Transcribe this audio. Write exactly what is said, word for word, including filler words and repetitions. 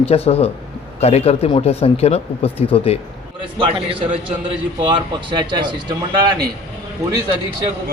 यांच्यासह कार्यकर्ते मोठ्या संख्येनं उपस्थित होते. काँग्रेस पार्टी शरदचंद्रजी पवार पक्षाच्या शिष्टमंडळाने पोलीस अधीक्षक.